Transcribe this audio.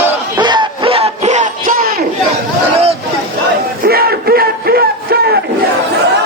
Peer, peer, peer চাই। Peer, peer, peer চাই।